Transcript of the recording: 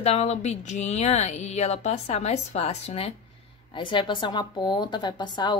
Dar uma lambidinha e ela passar mais fácil, né? Aí você vai passar uma ponta, vai passar